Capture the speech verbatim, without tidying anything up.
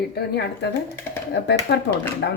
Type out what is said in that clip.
ഇട്ടു. ഇനി അടുത്തത് പെപ്പർ പൗഡർ ഇടാം.